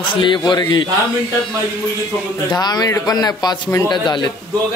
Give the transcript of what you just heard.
असली पोरगी. 10 मिनिटात माझी मुलगी थकून जाते. 10 मिनिट पण नाही, 5 मिनिटात झाले. दोघां.